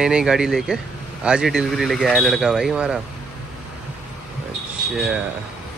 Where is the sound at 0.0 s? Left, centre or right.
Centre.